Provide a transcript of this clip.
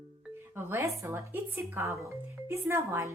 Весело і цікаво, пізнавально.